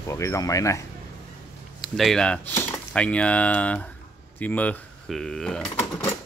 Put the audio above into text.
Của cái dòng máy này. Đây là thanh trimmer khử.